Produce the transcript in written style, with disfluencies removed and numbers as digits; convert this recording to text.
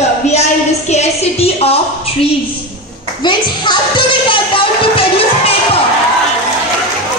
We are in the scarcity of trees, which have to be cut down to produce paper.